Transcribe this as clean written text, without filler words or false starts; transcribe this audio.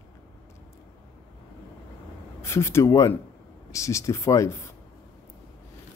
51 65.